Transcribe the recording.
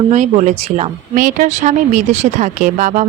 জন্যই বলেছিলাম। মেয়েটার স্বামী বিদেশে থাকে, বাবা।